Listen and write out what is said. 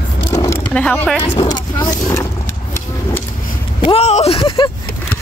Wanna help her? Whoa!